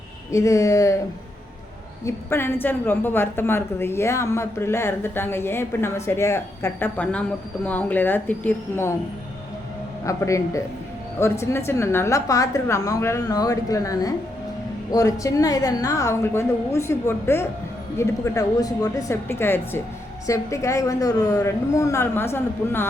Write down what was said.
இது இப்போ நினச்சா எனக்கு ரொம்ப வருத்தமாக இருக்குது. ஏன் அம்மா இப்படிலாம் இறந்துட்டாங்க, ஏன் இப்படி நம்ம சரியாக கரெக்டாக பண்ணாமல் விட்டுட்டோமோ, அவங்கள ஏதாவது திட்டிருக்குமோ அப்படின்ட்டு. ஒரு சின்ன சின்ன நல்லா பார்த்துருக்குறேன் அம்மா, அவங்களெல்லாம் நோகடிக்கலை நான். ஒரு சின்ன இதுன்னா அவங்களுக்கு வந்து ஊசி போட்டு இடுப்புக்கிட்ட ஊசி போட்டு செப்டிக் ஆயிடுச்சு. செப்டிக் ஆகி வந்து ஒரு 2, 3, 4 மாதம் அந்த புண்ணு.